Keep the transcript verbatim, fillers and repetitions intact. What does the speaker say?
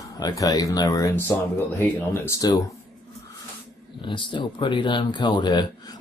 Okay, even though we're inside, we've got the heating on, it's still, it's still pretty damn cold here.